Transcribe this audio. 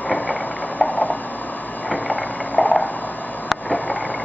(no speech)